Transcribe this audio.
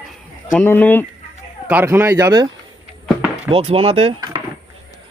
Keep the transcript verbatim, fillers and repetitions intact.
অন্য অন্য কারখানায় যাবে বক্স বানাতে।